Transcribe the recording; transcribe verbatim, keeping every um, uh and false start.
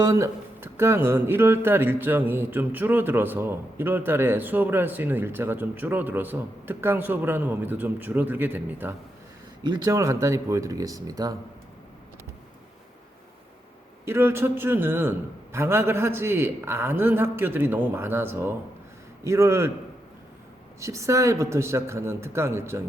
특강은 일월달 일정이 좀 줄어들어서 일월달에 수업을 할 수 있는 일자가 좀 줄어들어서 특강 수업을 하는 범위도 좀 줄어들게 됩니다. 일정을 간단히 보여드리겠습니다. 일월 첫 주는 방학을 하지 않은 학교들이 너무 많아서 일월 십사일부터 시작하는 특강 일정입니다.